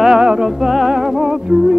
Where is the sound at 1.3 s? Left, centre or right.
Right.